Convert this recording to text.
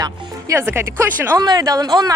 Yazık, hadi koşun onları da alın. Onlar